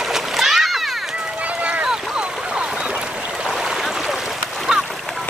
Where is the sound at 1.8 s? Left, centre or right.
Centre.